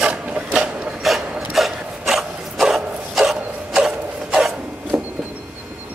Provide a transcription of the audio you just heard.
(no speech)